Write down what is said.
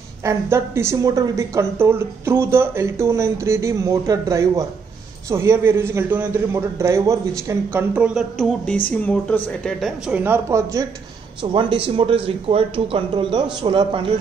And that DC motor will be controlled through the L293D motor driver. So here we are using L293D motor driver, which can control the two DC motors at a time. So in our project, so one DC motor is required to control the solar panel.